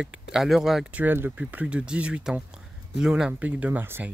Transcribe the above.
À l'heure actuelle, depuis plus de 18 ans, l'Olympique de Marseille.